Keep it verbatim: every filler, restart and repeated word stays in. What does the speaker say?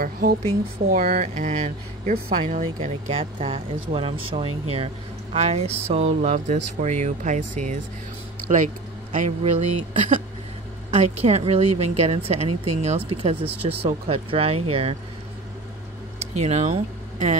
Hoping for, and you're finally gonna get that is what I'm showing here. I so love this for you, Pisces. Like, I really I can't really even get into anything else because it's just so cut dry here, you know? And